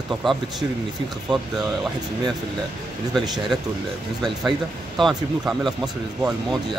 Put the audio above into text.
التوقعات بتشير ان في انخفاض 1% بالنسبة للشهادات بالنسبة للفايده. طبعا في بنوك عامله في مصر الأسبوع الماضي.